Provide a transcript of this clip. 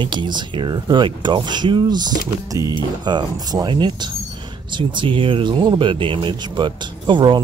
Nikes here. They're like golf shoes with the Flyknit. As you can see here, there's a little bit of damage, but overall